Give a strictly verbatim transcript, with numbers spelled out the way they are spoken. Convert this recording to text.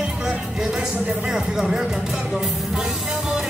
Que da esa de Ciudad Real cantando.